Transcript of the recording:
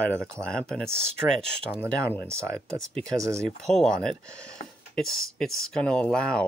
Of the clamp, and it's stretched on the downwind side. That's because as you pull on it, it's going to allow